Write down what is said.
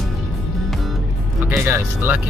Oke guys, setelah